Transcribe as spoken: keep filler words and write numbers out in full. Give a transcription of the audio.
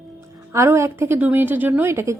আরও এক থেকে দু মিনিটের জন্য এটাকে।